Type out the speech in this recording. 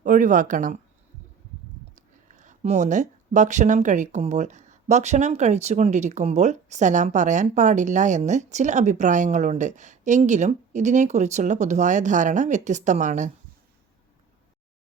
ഒഴിവാക്കണം. 3. ഭക്ഷണം കഴിക്കുമ്പോൾ. ഭക്ഷണം കഴിച്ചുകൊണ്ടിരിക്കുമ്പോൾ സലാം പറയാൻ പാടില്ല എന്ന് ചില അഭിപ്രായങ്ങളുണ്ട്. എങ്കിലും ഇതിനെക്കുറിച്ചുള്ള പൊതുവായ ധാരണ വ്യത്യസ്തമാണ്.